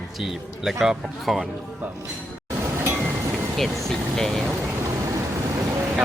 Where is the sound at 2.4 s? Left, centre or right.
Right.